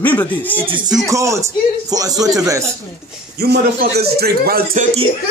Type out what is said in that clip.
Remember this. It is too cold for a sweater vest. You motherfuckers drink Wild Turkey.